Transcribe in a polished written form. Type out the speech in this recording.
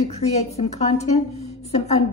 Create some content, some